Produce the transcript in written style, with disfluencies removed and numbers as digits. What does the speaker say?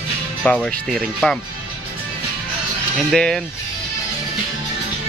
Power steering pump. And then,